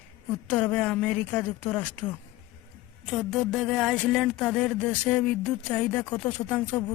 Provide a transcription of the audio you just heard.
উত্তর হবে আমেরিকা যুক্তরাষ্ট্র। 14 দাগে আইসল্যান্ড তাদের দেশে বিদ্যুৎ চাহিদা কত শতাংশ?